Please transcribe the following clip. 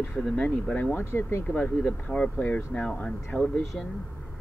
For the many, but I want you to think about who the power players now on television.